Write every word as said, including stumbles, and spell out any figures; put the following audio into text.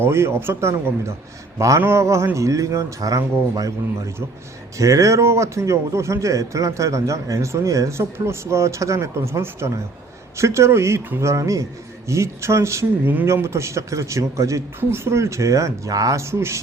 거의 없었다는 겁니다. 마노아가 한 일, 이 년 잘한 거 말고는 말이죠. 게레로 같은 경우도 현재 애틀란타의 단장 앤소니 앤서플로스가 찾아냈던 선수잖아요. 실제로 이 두 사람이 이천십육 년부터 시작해서 지금까지 투수를 제외한 야수